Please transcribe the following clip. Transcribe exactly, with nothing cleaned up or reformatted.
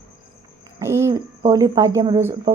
ఈ పోలి పాడ్యం రోజు.